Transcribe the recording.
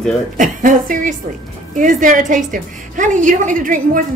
Do it. Seriously, is there a taste difference? Honey, you don't need to drink more than